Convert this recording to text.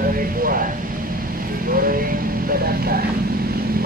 Ribuan, digoreng dadakan.